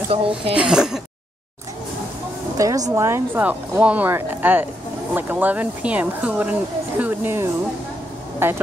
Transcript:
The whole can. There's lines at Walmart at like 11 p.m. Who knew? I